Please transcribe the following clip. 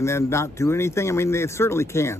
And then not do anything? I mean, they certainly can.